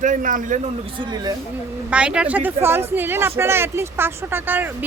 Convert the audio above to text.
না নিলেন, অন্য কিছু নিলেন, বা এটার সাথে ফলস নিলেন, আপনারা অ্যাটলিস্ট 500 টাকার।